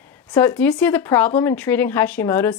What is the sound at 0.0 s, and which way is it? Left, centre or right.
Speech, centre.